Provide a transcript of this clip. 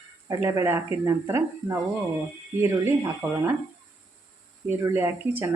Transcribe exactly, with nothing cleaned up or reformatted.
ಕಡಲೆಬೇಳೆ ಹಾಕಿದ ನಂತರ ನಾವು ಈರುಳ್ಳಿ ಹಾಕೊಳ್ಳೋಣ. ಈರುಳ್ಳಿ ಹಾಕಿ ಚೆನ್ನಾಗಿ.